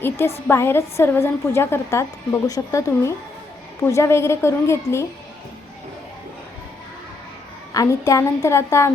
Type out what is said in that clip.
इथेच बाहेरच सर्वजण पूजा करतात, बघू शकता तुम्ही. पूजा वगैरे करून घेतली आणि त्यानंतर आता.